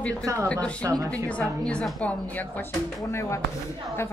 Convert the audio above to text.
Tego się nigdy nie zapomni, jak właśnie płonęła ta.